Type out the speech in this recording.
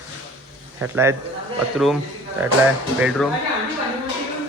ह्यातला आहे बाथरूम, त्यातला आहे बेडरूम.